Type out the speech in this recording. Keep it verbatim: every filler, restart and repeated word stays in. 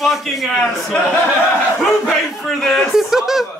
Fucking asshole. Who paid for this?